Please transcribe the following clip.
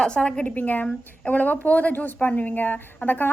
சரக்கு அடிப்பீங்க, எவ்வளவோ போதை ஜூஸ் பண்ணுவீங்க. அந்த.